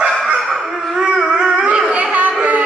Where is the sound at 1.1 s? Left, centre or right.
Centre.